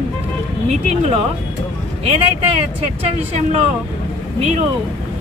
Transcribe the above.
మీటింగ్లో ఏదైతే చర్చ విషయంలో మీరు